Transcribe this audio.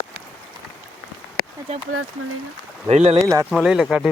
આ ચપ્પલ હાથમાં લઈને. લઈ લે, લઈ લે, હાથમાં લઈ લે, કાઢી.